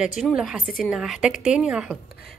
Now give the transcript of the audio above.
ولو حسيت ان هحتاج تاني هحط.